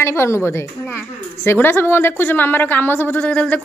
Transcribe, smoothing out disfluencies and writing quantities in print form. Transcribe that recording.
ଜାଣିପାରୁନୁ ବୋଧେ? ସେଗୁଡ଼ା ସବୁ କଣ ଦେଖୁଛୁ? ମାମାର କାମ ସବୁ ତୁ କେତେବେଳେ?